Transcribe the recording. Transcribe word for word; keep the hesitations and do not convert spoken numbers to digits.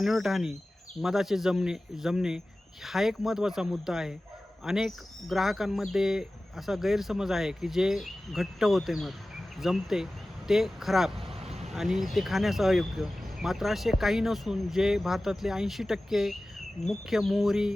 ग्रॅन्युलेट हनी मधाचे जमणे जमणे हा एक महत्त्वाचा मुद्दा आहे. अनेक ग्राहकांमध्ये असा गैरसमज आहे की जे घट्ट होते मध, जमते ते खराब आणि ते खाण्यास अयोग्य. मात्र असे काही नसून जे भारतातले ऐंशी टक्के मुख्य मोहरी.